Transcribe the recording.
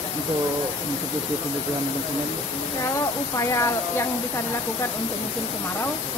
Untuk mencukupi kebutuhan konsumen? Kalau upaya yang bisa dilakukan untuk musim kemarau,